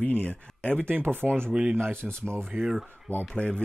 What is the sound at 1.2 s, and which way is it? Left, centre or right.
Speech, centre.